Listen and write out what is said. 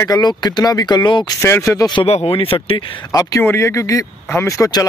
कर लो, कितना भी कर लो, सेल्फ से तो सुबह हो नहीं सकती। अब क्यों हो रही है? क्योंकि हम इसको चला।